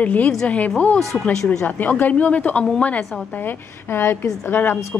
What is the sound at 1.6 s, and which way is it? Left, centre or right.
Speech, left.